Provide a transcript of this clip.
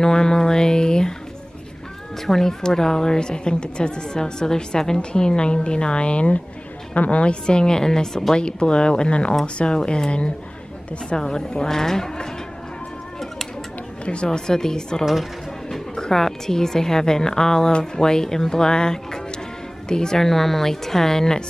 Normally $24, I think that says the sale, so they're $17.99. I'm only seeing it in this light blue and then also in the solid black. There's also these little crop tees. They have it in olive, white, and black. These are normally 10.